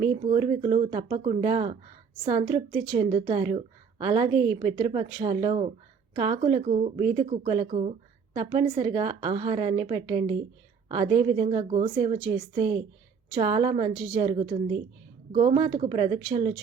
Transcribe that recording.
మీ పూర్వీకులు తప్పకుండా సంతృప్తి చెందుతారు. అలాగే ఈ పితృపక్షాల్లో కాకులకు, వీధి కుక్కలకు తప్పనిసరిగా ఆహారాన్ని పెట్టండి. అదేవిధంగా గోసేవ చేస్తే చాలా మంచి జరుగుతుంది. గోమాతకు ప్రదక్షిణలు.